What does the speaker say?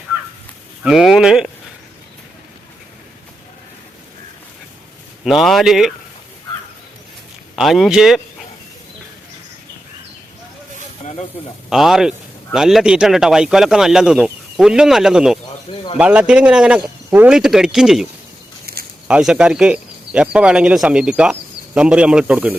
3, 4, 5, 6. നല്ല തീറ്റ ഉണ്ട് കേട്ടോ. വൈക്കോലൊക്കെ നല്ല തിന്നു, പുല്ലും നല്ല തിന്നു. വെള്ളത്തിൽ ഇങ്ങനെ അങ്ങനെ പൂളിട്ട് കടിക്കുകയും ചെയ്യും. ആവശ്യക്കാർക്ക് എപ്പോൾ വേണമെങ്കിലും സമീപിക്കുക. നമ്പർ നമ്മൾ ഇട്ട് കൊടുക്കുന്നുണ്ട്.